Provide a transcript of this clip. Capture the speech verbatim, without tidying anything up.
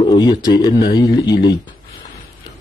O ia teena ai i le.